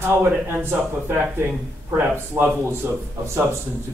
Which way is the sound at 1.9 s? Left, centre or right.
Right.